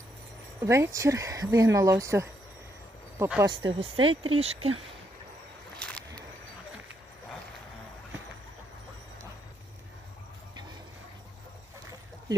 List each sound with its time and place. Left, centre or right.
0.6 s speech: centre
3.5 s speech: centre
5.8 s a sound: centre